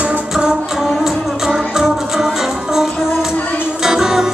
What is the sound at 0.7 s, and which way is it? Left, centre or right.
Music, centre.